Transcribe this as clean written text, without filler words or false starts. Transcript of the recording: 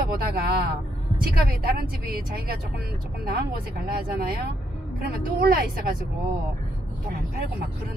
보다가 집값이 다른 집이 자기가 조금 조금 나은 곳에 갈라 하잖아요. 그러면 또 올라 있어가지고 또 안 팔고 막 그런.